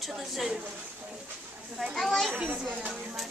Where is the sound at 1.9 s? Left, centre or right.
Centre.